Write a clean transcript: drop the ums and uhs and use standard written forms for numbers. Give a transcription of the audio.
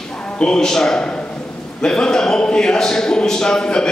Como está? Levanta a mão quem acha que como está fica bem.